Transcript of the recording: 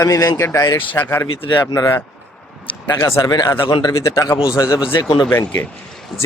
ব্যাংকের ডাইরেক্ট শাখার ভিতরে আপনারা টাকা ছাড়বেন, আধা ঘন্টার ভিতরে টাকা পৌঁছায় যাবে যে কোনো ব্যাংকে।